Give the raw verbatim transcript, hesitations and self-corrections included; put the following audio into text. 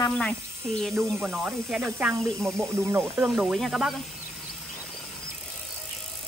Năm này thì đùm của nó thì sẽ được trang bị một bộ đùm nổ tương đối nha các bác.